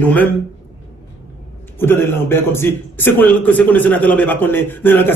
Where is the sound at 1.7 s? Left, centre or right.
Centre.